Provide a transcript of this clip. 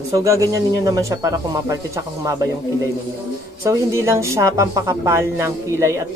So, gaganyan ninyo naman siya para kumapal at saka humaba yung kilay ninyo. So, hindi lang siya pampakapal ng kilay at